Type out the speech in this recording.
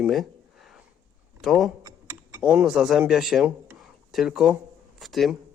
To on zazębia się tylko w tym.